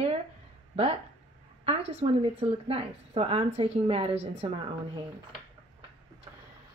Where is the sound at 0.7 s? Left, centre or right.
Right.